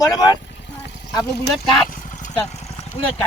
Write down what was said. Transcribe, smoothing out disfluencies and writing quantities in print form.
બરોબર, આપણું બુલેટ કાઢ. ચાલ, બુલેટ કાઢ.